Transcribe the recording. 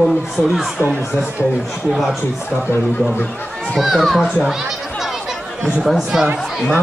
Solistom zespołów śpiewaczych z kapel ludowych z Podkarpacia. Proszę Państwa,